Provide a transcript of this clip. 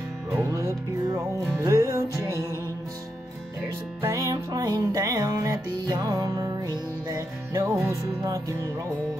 Roll up your old blue jeans. There's a band playing down at the armory that knows what rock and roll.